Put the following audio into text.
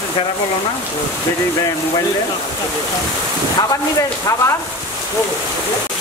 সেরা বললো না মোবাইলে খাবার নিবেন, খাবার।